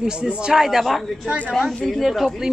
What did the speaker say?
Çay da var. Çay da var. Ben bizimkileri toplayayım.